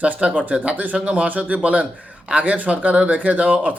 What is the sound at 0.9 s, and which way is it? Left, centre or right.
Speech, right.